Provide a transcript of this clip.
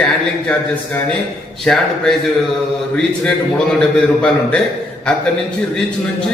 Handling charges కానీ, sand price reach rate 375 రూపాయలు ఉంటే అక్కడి నుంచి రీచ్ నుంచి.